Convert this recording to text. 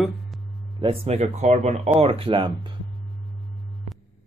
Let's make a carbon arc lamp.